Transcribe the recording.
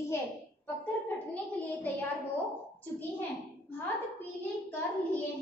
है, पककर कटने के लिए तैयार हो चुकी हैं, हाथ पीले कर लिए।